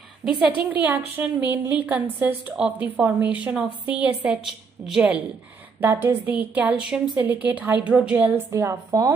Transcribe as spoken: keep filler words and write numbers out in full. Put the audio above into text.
The setting reaction mainly consists of the formation of C S H gel, that is the calcium silicate hydrogels, they are formed.